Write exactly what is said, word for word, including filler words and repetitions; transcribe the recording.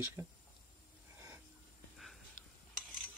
Мишка.